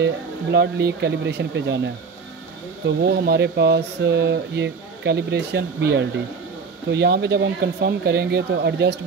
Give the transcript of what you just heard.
Blood leak calibration पे जाना है। तो वो हमारे पास ये कैलिब्रेशन BLD, तो यहाँ पे जब हम कंफर्म करेंगे तो एडजस्ट।